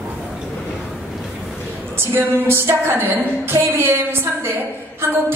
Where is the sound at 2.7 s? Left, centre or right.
Right.